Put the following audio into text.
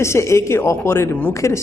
সে একে অপরের মুখের।